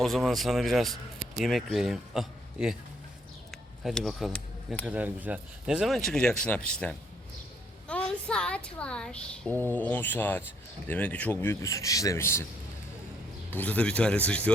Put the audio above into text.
O zaman sana biraz yemek vereyim. Ah ye. Hadi bakalım. Ne kadar güzel. Ne zaman çıkacaksın hapisten? 10 saat var. Oo, 10 saat. Demek ki çok büyük bir suç işlemişsin. Burada da bir tane suçlu.